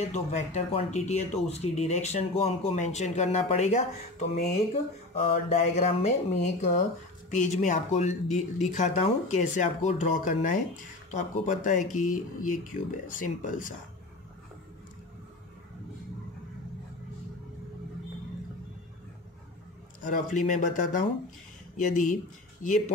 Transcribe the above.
तो vector quantity है तो उसकी डायरेक्शन को हमको मेंशन करना पड़ेगा। तो मैं एक डायग्राम में, मैं एक पेज में आपको दिखाता हूँ कैसे आपको ड्रॉ करना है। तो आपको पता है कि ये क्यूब है, सिंपल सा, रफली मैं बताता हूँ। यदि ये